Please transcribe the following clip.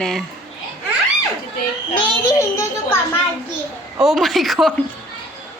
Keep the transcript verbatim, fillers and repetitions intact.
मेरी हिंदी तो कमाल की है. Oh my God.